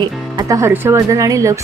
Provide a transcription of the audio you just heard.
आता हर्षवर्धन आणि लक्ष.